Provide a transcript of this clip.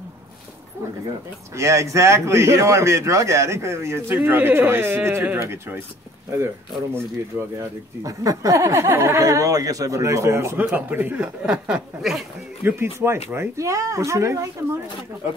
What have you got? Yeah, exactly. You don't want to be a drug addict. It's your drug of choice. It's your drug of choice. Hi there. I don't want to be a drug addict either. Oh, okay, well, I guess I better go home. Nice to have some company. You're Pete's wife, right? Yeah. How do you What's your name? like the motorcycle?